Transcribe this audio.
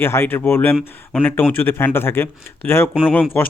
হাইটের প্রবলেম, অনেকটা উঁচুতে ফ্যানটা থাকে। তো যাই হোক, কোনো রকম কষ্ট।